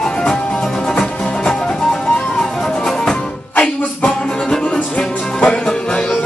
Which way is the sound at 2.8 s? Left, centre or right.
Centre.